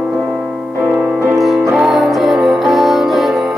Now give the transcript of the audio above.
Round and around and